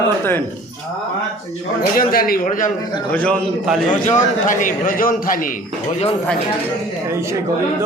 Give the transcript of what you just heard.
করতেন। ভোজন থালি, ভোজন। ভোজন থালি। ভোজন থালি, ভোজন থালি, ভোজন থালি। এই সেই গোবিন্দ।